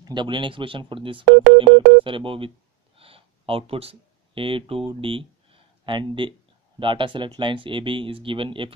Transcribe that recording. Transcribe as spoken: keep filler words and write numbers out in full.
The Boolean expression for this one four demultiplexer above with outputs A to D and the data select lines A B is given. F.